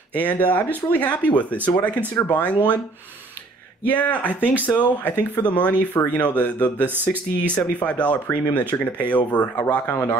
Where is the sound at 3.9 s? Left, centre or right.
Left.